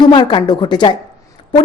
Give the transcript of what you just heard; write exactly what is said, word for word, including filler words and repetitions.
ধুমার কাণ্ড ঘটে যায়।